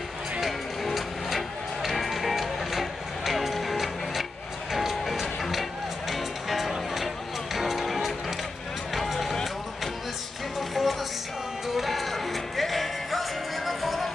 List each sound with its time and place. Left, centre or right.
0.5 s music: centre
10.7 s music: centre